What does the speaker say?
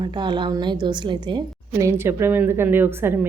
అలా ఉన్నాయి దోశలు అయితే. నేను చెప్పడం ఎందుకండి, ఒకసారి.